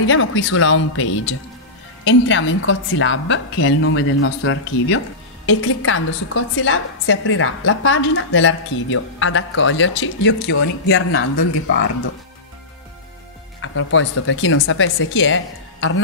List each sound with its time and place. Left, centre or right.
0.0 s a woman's voice: left
13.6 s a woman's voice: left